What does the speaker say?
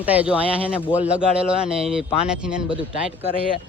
જો અહીંયા હે ને બોલ લગાડેલો હે ને એની પાનેથી ને એને બધું ટાઈટ કરે છે.